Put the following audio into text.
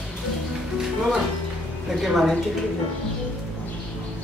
Mama, leke ma ne take care.